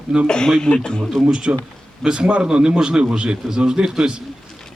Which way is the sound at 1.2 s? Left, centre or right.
Right.